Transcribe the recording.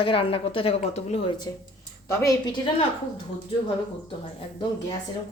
আগে রান্না করতে দেখো কতগুলো হয়েছে। তবে এই পিঠেটা না খুব ধৈর্যভাবে করতে হয়, একদম গ্যাস এরকম।